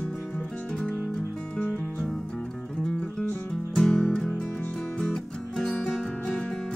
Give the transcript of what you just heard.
Patriots Day game against the Jays on a Sunday morning.